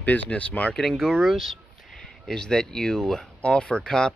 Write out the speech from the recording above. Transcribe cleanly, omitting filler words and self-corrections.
Business marketing gurus is that you offer copy.